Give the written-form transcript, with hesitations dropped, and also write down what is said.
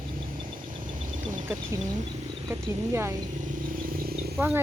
ต้นกระถิน กระถินใหญ่ ว่าไง